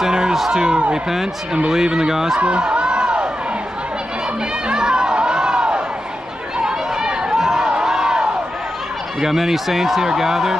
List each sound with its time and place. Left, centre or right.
0.0 s a sound: centre
0.5 s speech: centre
2.3 s snicker: right
4.6 s music: right
6.6 s a sound: centre
9.2 s speech: centre